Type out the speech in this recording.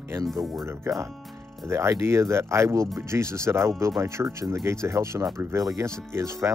in the Word of God. The idea that Jesus said, I will build my church and the gates of hell shall not prevail against it, is found.